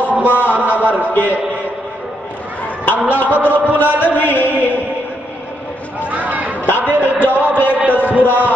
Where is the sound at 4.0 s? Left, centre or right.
Left.